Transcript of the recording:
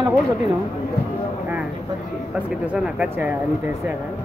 Nakozwa bino parce que toza na kati ya anniversaire.